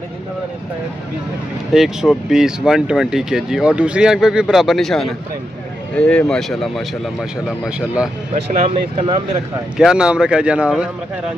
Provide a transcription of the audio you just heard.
120, 120 kg। और दूसरी आंख पे भी बराबर निशान है। ए माशाल्लाह माशाल्लाह माशाल्लाह माशाल्लाह। माशाल्लाह। हमने इसका नाम भी रखा है। क्या नाम रखा है जनाब? नाम रखा है।